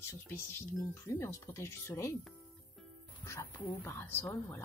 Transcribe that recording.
Spécifique non plus, mais on se protège du soleil. Chapeau, parasol, voilà.